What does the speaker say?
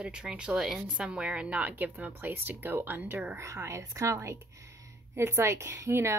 Put a tarantula in somewhere and not give them a place to go under or hide. It's kind of like, it's like, you know,